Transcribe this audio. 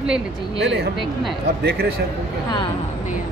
ले लीजिए, ये नहीं, देखना है। आप देख रहे शायद। हाँ, नहीं।